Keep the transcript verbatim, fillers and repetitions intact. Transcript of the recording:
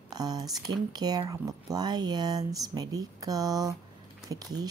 uh, skincare, home appliance, medical, vacation.